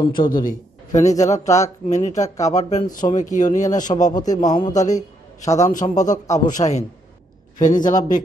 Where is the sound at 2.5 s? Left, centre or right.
Left.